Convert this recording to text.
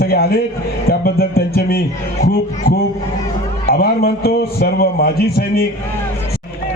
सगळे आले, त्याबद्दल त्यांचे मी खूप खूप आभार मानतो. सर्व माजी सैनिक.